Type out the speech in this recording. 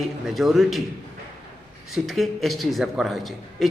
Majority সিটকে ST reserve করা হয়েছে। এই।